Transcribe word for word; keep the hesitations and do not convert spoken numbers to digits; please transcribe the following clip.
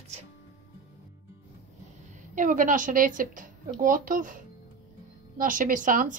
Evo ga naš recept gotov. Naše mesance.